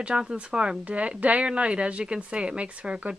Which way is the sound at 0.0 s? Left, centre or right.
Centre.